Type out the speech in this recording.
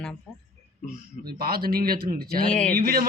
பார்த்து நீங்க எடுத்துக்க. நீயே. நீ வீடியோ.